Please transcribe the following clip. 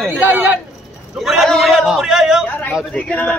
इधर इधर।